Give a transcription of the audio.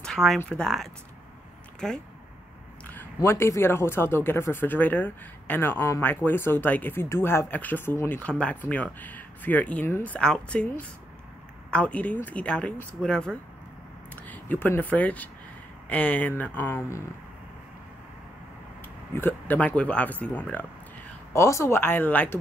Time for that. Okay. One thing, if you get a hotel though, get a refrigerator and a microwave. So like if you do have extra food when you come back from your eatings, outings, out eatings, eat outings, whatever, you put in the fridge, and the microwave will obviously warm it up. Also, what I liked